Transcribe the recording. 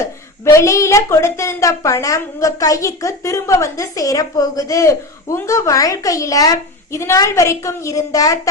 வெளியில கொடுத்திருந்த பணம் உங்க கைக்கு திரும்ப வந்து சேர போகுது. உங்க வாழ்க்கையில இது நாள் வரைக்கும் இருந்த